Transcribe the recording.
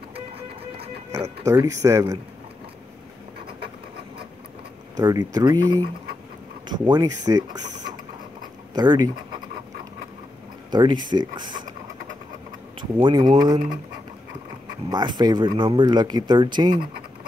Got a 37, 33, 26, 30, 36, 21. My favorite number, lucky 13.